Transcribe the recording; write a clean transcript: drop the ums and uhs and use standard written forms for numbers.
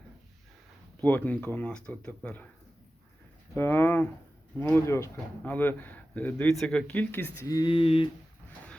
Плотненько у нас тут тепер. Та, молодіжка. Але дивіться, яка кількість і.